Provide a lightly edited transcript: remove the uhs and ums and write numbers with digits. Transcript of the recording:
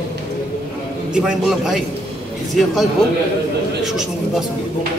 এবার আমি বললাম, ভাই যে হয় হোক, সুষ্ঠু নির্বাচন হোক।